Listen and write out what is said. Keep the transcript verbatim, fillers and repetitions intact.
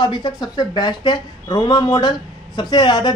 अभी तक सबसे बेस्ट है रोमा मॉडल, सबसे ज्यादा।